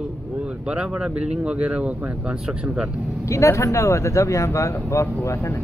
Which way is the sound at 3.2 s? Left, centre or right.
Left.